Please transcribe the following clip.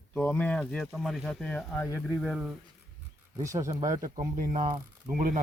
તો અમે જે તમારી સાથે આ એગ્રીવેલ રિસર્ચ એન્ડ બાયોટેક કંપનીના ડુંગળીના.